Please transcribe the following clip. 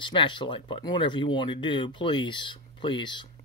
Smash the like button, whatever you want to do, please, please.